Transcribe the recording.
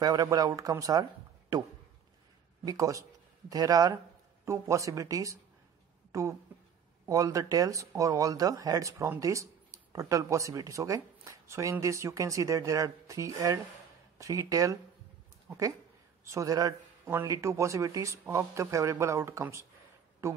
Favorable outcomes are 2, because there are two possibilities to all the tails or all the heads from these total possibilities. Okay, so in this you can see that there are 3 head, 3 tail. Okay, so there are only two possibilities of the favorable outcomes to.